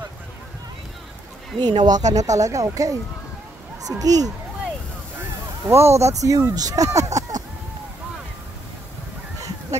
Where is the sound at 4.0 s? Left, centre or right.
Right.